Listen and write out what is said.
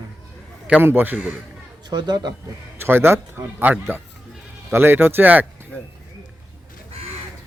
কেমন বয়সের গরু? 6 দাঁত, 8 দাঁত। 6 দাঁত, 8 দাঁত। তাহলে এটা হচ্ছে এক। হ্যাঁ।